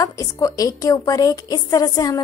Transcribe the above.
अब इसको एक के ऊपर एक इस तरह से हमें